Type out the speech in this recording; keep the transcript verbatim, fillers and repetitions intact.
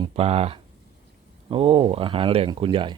ปลา โอ้ อาหารแรงคุณยาย